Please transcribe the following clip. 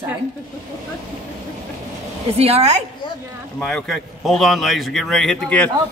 Is he all right? Yep. Am I okay? Hold on, ladies. We're getting ready to hit the gas.